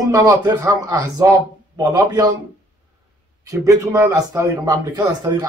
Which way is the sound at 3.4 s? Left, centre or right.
Centre.